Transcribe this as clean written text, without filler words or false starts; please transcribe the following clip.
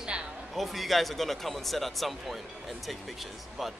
Now. Hopefully you guys are going to come on set at some point and take pictures, but